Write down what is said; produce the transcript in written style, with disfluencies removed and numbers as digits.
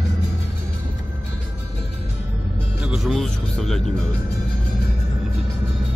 Мне даже музычку вставлять не надо.